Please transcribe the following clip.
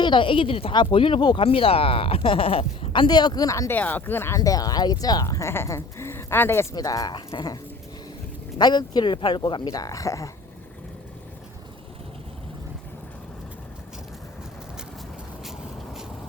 여기다 애기들이 다 볼일을 보고 갑니다. 안 돼요. 그건 안 돼요. 그건 안 돼요. 알겠죠? 안 되겠습니다. 낙엽길을 밟고 갑니다.